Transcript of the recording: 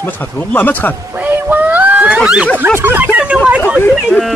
ما تخافي، والله ما تخافي. I don't know what I got.